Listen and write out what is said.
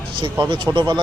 সে কবে ছোটোবেলা।